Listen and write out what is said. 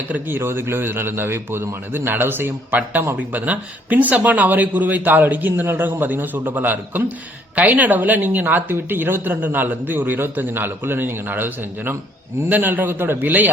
ஏக்கருக்கு 20 கிலோ இருந்தாவே போதுமானது. நடவு செய்யும் பட்டம் அப்படின்னு பார்த்தீங்கன்னா பின் சப்பான், அவரை, குருவை, தாளடிக்கு இந்த நெல் ரகம் பார்த்தீங்கன்னா சூட்டபிளா இருக்கும். கை நடவுல நீங்க நாத்து விட்டு 22 நாள்ல இருந்து ஒரு 25 நாளுக்குள்ள நீங்க நடவு செஞ்சணும். இந்த நெல் ரகத்தோட விலை